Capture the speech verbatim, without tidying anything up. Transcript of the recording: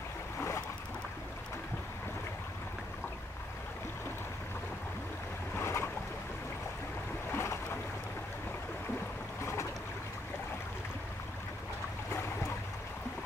(no speech)